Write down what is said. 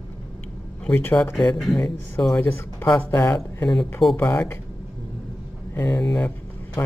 Retracted, right? So I just pass that and then pull back and find.